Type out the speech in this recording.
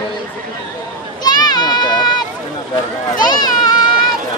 It's not bad. They're not bad at all.